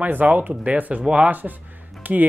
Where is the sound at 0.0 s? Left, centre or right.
Right.